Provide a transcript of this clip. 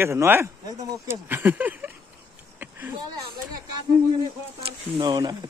के छ, नुहायो? एकदम ओके छ। नहुन।